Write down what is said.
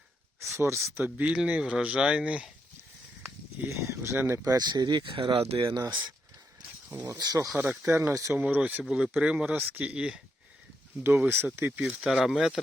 Сорт стабільний, врожайний і вже не перший рік радує нас. От. Що характерно, в цьому році були приморозки і до висоти 1,5 метра.